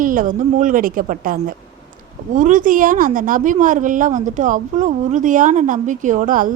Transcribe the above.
வந்து மூழ்கடிக்கப்பட்டாங்க. உறுதியான அந்த நபிமார்கள்லாம் வந்துட்டு அவ்வளோ உறுதியான நம்பிக்கையோடு.